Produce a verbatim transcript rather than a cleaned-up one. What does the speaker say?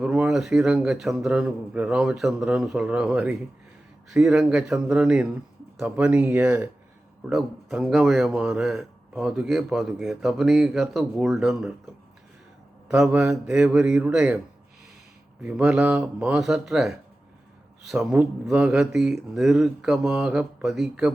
பெருமாளை ஸ்ரீரங்க சந்திரன், ராமச்சந்திரன் சொல்கிற மாதிரி ஸ்ரீரங்க சந்திரனின் தபனிய விட தங்கமயமான பாதுகே பாதுகே, தபனிக்கு அர்த்தம் கோல்டன் அர்த்தம். தவ தேவரீருடைய விமலா மாசற்ற சமுத்வகதி நெருக்கமாக பதிக்க.